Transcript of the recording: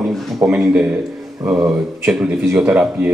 Pomenim de centru de fizioterapie.